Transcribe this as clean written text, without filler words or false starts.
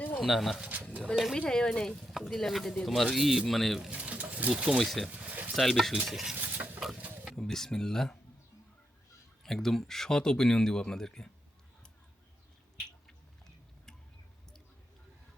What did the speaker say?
না না, বলে মিঠাই হয় নাই, দিলাম এটা দিয়ে। তোমার মানে দুধ কম হইছে, চাল বেশি হইছে। বিসমিল্লাহ, একদম সৎ ওপিনিয়ন দিব আপনাদেরকে।